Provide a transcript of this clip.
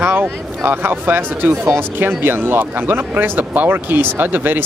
How fast the two phones can be unlocked. I'm gonna press the power keys at the very